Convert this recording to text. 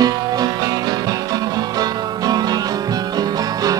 (no speech)